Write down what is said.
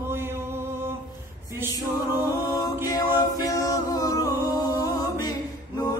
في الشروق وفي الغروب. نور.